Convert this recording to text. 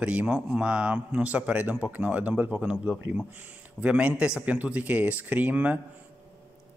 Primo, ma non saprei, da un po' che no, è da un bel po' che non vedo Primo. Ovviamente sappiamo tutti che Scream.